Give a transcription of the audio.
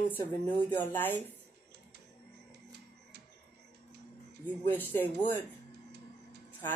To renew your life? You wish they would. Try.